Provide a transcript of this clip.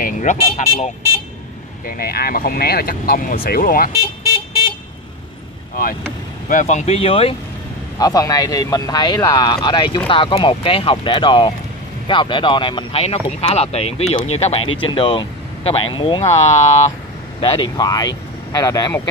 Kèn rất là thanh luôn. Kèn này ai mà không né là chắc tông mà xỉu luôn á. Rồi, về phần phía dưới, ở phần này thì mình thấy là ở đây chúng ta có một cái hộc để đồ. Cái hộc để đồ này mình thấy nó cũng khá là tiện. Ví dụ như các bạn đi trên đường, các bạn muốn để điện thoại hay là để một cái.